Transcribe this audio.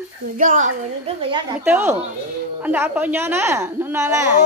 Me tub, nrog ob phaub nyob na, hnub no na.